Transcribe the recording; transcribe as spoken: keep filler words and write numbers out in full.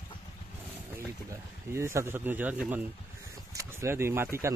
Nah, gitu dah. Ini satu-satunya jalan, cuman istilahnya dimatikan.